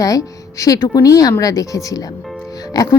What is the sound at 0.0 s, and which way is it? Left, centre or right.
A woman's voice, left.